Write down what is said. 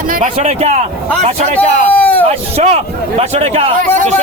500 টাকা, 500 টাকা, 500, 500 টাকা।